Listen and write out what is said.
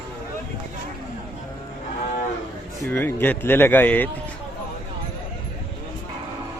घेतलेल्या गाय आहेत.